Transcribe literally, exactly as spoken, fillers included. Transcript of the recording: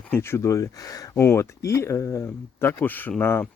Чудові. От. І е, також на